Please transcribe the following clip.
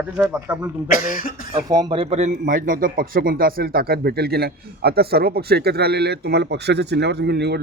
पाटील साहेब, आत्ता पण तुमच्याकडे फॉर्म भरेपर्यंत माहीत नव्हतं पक्ष कोणता असेल, ताकद भेटेल की नाही. आता सर्व पक्ष एकत्र आलेले आहेत, तुम्हाला पक्षाच्या चिन्हावर तुम्ही निवड.